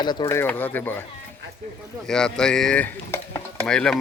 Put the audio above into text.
थोडं हे वाटतं ते बघा. हे आता हे महिला.